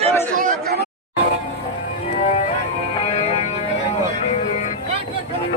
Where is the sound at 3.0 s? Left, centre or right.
Left.